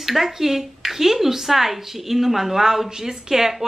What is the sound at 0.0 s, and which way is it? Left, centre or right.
A woman's voice, centre.